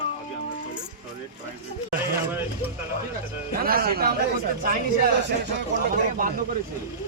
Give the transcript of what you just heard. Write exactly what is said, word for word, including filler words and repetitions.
আগে আমরা toilet toilet. না না, সেটা আমরা করতে চাইনি স্যার, আমাদেরকে বাধ্য করেছে।